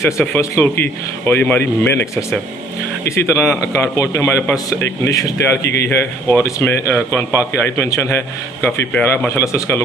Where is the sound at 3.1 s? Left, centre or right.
Left.